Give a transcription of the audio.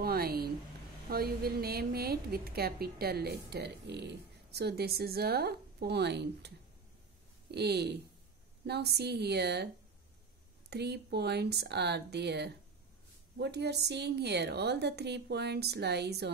Point. How you will name it? With capital letter A. So this is a point A. Now see here, 3 points are there. What you are seeing here, all the 3 points lies on.